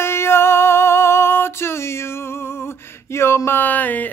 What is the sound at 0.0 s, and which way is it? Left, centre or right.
Music, left.